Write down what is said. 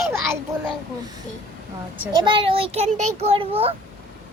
আলপনা করতে। আচ্ছা। এবার ওইখানটাই করব।